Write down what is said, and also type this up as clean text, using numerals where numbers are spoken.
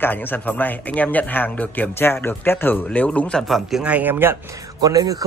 Cả những sản phẩm này anh em nhận hàng được kiểm tra, được test thử, nếu đúng sản phẩm tiếng hay anh em nhận. Còn nếu như không.